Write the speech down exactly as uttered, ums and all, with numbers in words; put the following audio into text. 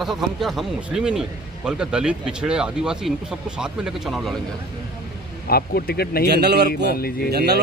साथ हम क्या, हम मुस्लिम ही नहीं बल्कि दलित, पिछड़े, आदिवासी, इनको सबको साथ में लेकर चुनाव लड़ेंगे। आपको टिकट नहीं जनरल वर्ग को मान लीजिए। जनरल।